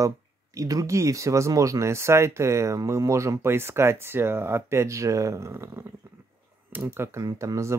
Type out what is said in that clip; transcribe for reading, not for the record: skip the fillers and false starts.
И другие всевозможные сайты мы можем поискать, опять же, как они там называются.